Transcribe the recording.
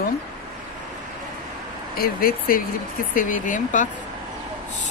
Evet sevgili bitki severim. Bak.